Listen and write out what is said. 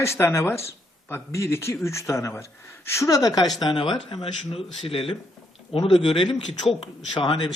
Kaç tane var? Bak 1, 2, 3 tane var. Şurada kaç tane var? Hemen şunu silelim. Onu da görelim ki çok şahane bir